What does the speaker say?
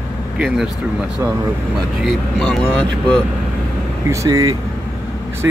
Getting this through my sunroof of my Jeep, my lunch, but you see.